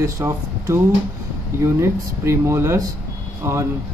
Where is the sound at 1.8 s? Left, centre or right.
Right.